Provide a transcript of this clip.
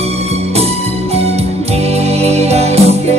Mira lo que